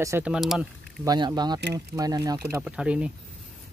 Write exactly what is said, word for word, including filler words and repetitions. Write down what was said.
Saya teman-teman, banyak banget nih mainan yang aku dapat hari ini.